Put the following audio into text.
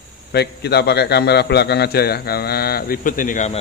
Baik, kita pakai kamera belakang aja ya, karena ribet ini kamera.